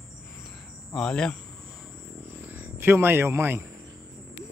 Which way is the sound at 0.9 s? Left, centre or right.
Centre.